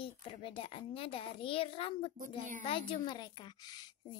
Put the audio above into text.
Perbedaannya dari rambut dan baju mereka.